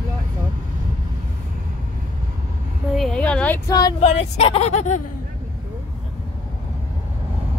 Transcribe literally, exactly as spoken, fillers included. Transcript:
Lights on. Oh yeah, I got lights on, but it's.